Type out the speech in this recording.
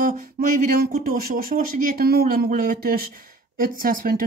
A mai videónk utolsó sorsjegyét, a 005-ös 500 forintos.